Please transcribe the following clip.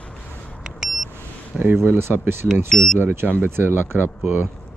Îi voi lăsa pe silențios, deoarece am bețele la crap.